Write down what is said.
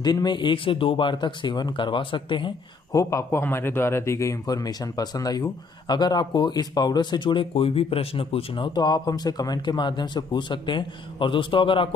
दिन में 1 से 2 बार तक सेवन करवा सकते हैं। होप आपको हमारे द्वारा दी गई इन्फॉर्मेशन पसंद आई हो। अगर आपको इस पाउडर से जुड़े कोई भी प्रश्न पूछना हो तो आप हमसे कमेंट के माध्यम से पूछ सकते हैं। और दोस्तों, अगर आपको